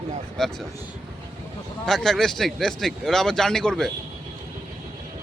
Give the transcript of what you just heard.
আচ্ছা, থাক থাক, রেস্ট নিক, রেস্ট নিক, ওরা আবার জার্নি করবে।